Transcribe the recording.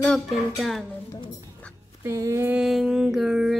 Looking kind of finger.